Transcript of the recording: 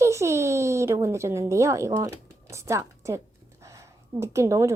스퀴시를 보내줬는데요. 이건 진짜 제 느낌 너무 좋.